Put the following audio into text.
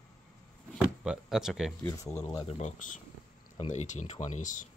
But that's okay. Beautiful little leather books from the 1820s.